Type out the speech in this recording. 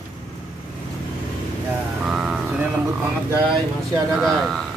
Ya, ini lembut banget guys, masih ada guys.